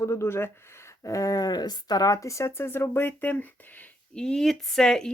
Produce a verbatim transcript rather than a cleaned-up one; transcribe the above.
Буду дуже е, старатися це зробити. І це.